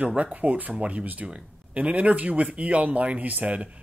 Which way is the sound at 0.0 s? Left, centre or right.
Right.